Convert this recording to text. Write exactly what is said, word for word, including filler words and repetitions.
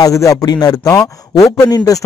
ஆகுது அப்படின்னு அர்த்தம். Open interest.